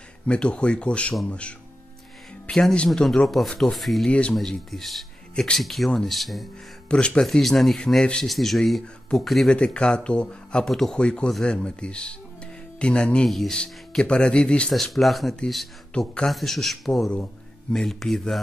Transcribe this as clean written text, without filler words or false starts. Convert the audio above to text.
Με το χωικό σώμα σου. Πιάνεις με τον τρόπο αυτό φιλίες μαζί της, εξοικειώνεσαι, προσπαθείς να ανιχνεύσεις τη ζωή που κρύβεται κάτω από το χωικό δέρμα της. Την ανοίγεις και παραδίδεις στα σπλάχνα της το κάθε σου σπόρο με ελπίδα.